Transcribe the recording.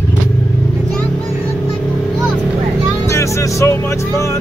This is so much fun.